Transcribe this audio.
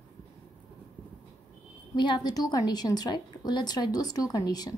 We have the two conditions, right? Well, let's write those two conditions.